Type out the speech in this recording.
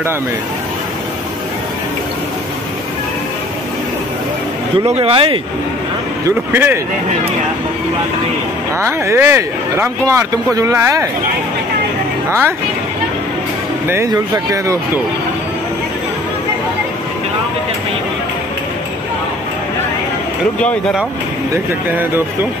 नोएडा में। झूलोगे भाई? झूलोगे? हाँ, ए राम कुमार तुमको झूलना है? हाँ नहीं झूल सकते हैं दोस्तों। रुक जाओ, इधर आओ। देख सकते हैं दोस्तों।